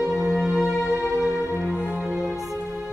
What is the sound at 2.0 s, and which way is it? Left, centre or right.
Music, centre.